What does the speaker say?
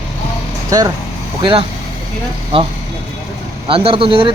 Sir, okay na? Okay na. Oh. Andar tong generator.